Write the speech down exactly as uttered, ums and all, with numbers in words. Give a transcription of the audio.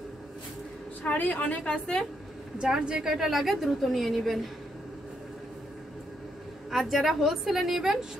শাড়ি অনেক আছে, যার যে কয়টা লাগে দ্রুত নিয়ে নেবেন। আর যারা হোলসেলে নেবেন।